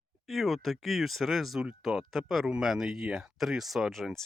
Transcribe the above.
І отакий ось результат. Тепер у мене є три саджанці.